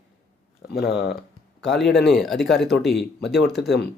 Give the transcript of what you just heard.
మన కాలియడ్ అనే అధికారితోటి మధ్యవర్తిత్వం.